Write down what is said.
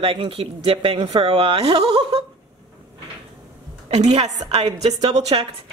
I can keep dipping for a while. And yes, I just double checked.